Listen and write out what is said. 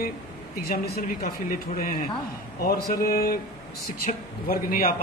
Examination भी काफ़ी late हो रहे हैं। और सर शिक्षक वर्ग नहीं आ।